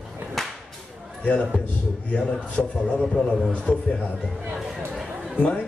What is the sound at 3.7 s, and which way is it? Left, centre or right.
Speech, left.